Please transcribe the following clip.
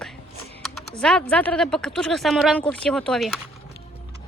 Завтра на покатушках з самого ранку всі готові.